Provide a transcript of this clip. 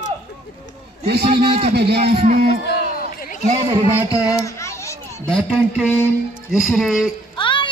यसरी नै तपाईँहरूले आफ्नो क्लबहरूबाट भ्याटन टिम यसरी।